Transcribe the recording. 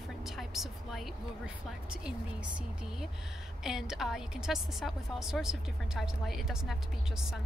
Different types of light will reflect in the CD, and you can test this out with all sorts of different types of light. It doesn't have to be just sunlight.